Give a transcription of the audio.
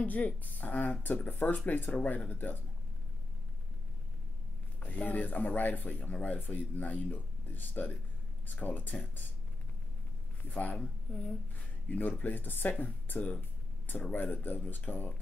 Hundredths. To the first place to the right of the decimal. Here it is. I'm gonna write it for you. I'm gonna write it for you. Now you know. Just study. It's called a tenth. You follow me? Mm-hmm. You know the place the second to the right of the decimal is called.